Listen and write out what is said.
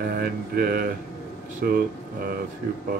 And so a few.